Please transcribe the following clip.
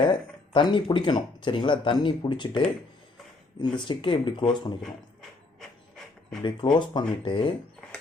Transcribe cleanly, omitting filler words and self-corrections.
தண்ணி பிடிக்கணும், சரிங்களா? தண்ணி பிடிச்சிட்டு இந்த ஸ்டிக்கை இப்படி க்ளோஸ் பண்ணிக்கணும். இப்படி க்ளோஸ் பண்ணிவிட்டு.